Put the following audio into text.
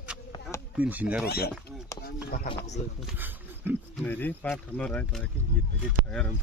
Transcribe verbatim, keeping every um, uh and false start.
Nin sinjar oke. Meri pathor no rai ba ki hit ki khayar.